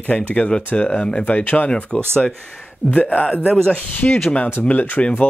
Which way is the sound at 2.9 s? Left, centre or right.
Left.